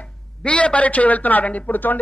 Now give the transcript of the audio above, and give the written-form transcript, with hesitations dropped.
BA పరీక్ష వెళ్తున్నాడండి. ఇప్పుడు చూడండి.